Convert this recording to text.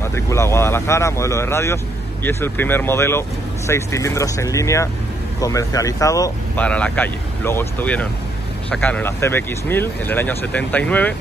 Matrícula Guadalajara, modelo de radios, y es el primer modelo 6 cilindros en línea comercializado para la calle. Luego sacaron la CBX 1000 en el año 79.